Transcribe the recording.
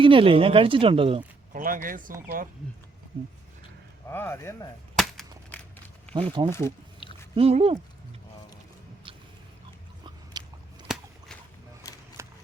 ഇങ്ങനെയല്ലേ ഞാൻ കഴിച്ചിട്ടുണ്ടത്. കൊള്ളാം ഗൈസ്, സൂപ്പർ. ആ, അത് തന്നെ. നല്ല തണുപ്പ്. ഉള്ളൂ.